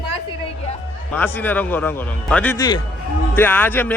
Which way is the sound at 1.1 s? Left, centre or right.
Centre.